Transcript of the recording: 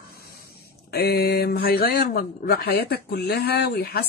هيغير حياتك كلها ويحسن.